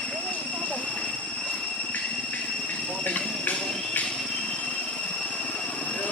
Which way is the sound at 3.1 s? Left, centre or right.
Left.